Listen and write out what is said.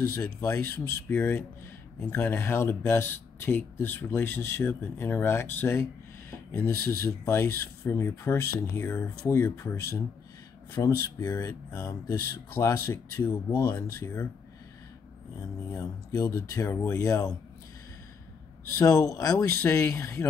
Is advice from Spirit and kind of how to best take this relationship and interact, say. And this is advice from your person here, for your person, from Spirit. This classic Two of Wands here, and the Gilded Tarot Royale. So I always say, you know,